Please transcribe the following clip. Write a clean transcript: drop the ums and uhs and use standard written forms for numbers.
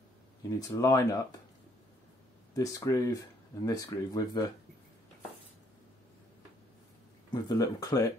You need to line up this groove and this groove with the little clip.